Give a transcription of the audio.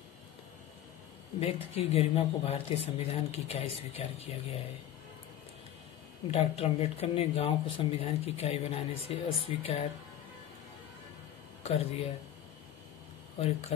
व्यक्ति की गरिमा को भारतीय संविधान की इकाई स्वीकार किया गया है। डॉक्टर अंबेडकर ने गांव को संविधान की इकाई बनाने से अस्वीकार कर दिया और।